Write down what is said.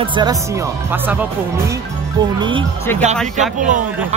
Antes era assim, ó. Passava por mim e Davi Campolongo.